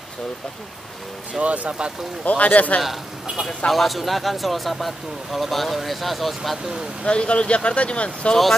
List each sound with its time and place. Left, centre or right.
1.4 s speech: right
2.2 s speech: left
2.8 s speech: centre
7.1 s speech: left